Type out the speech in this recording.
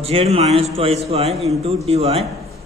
Z minus twice y into dy.